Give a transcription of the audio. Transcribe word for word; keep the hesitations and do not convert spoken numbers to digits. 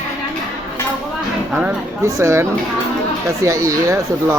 อันนั้นพี่เสริญ กระเสียอีนะสุดหล่อ